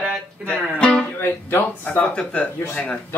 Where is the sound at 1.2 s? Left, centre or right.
Left.